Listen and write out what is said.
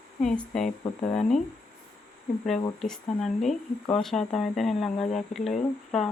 వేస్తే అయిపోతుందని ఇప్పుడే కుట్టిస్తానండి. ఎక్కువ శాతం అయితే నేను లంగా జాకెట్లు.